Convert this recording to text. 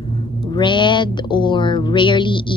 Read or rarely.